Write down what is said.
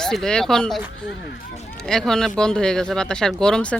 ছিল, এখন এখন বন্ধ হয়ে গেছে বাতাস। আর গরম।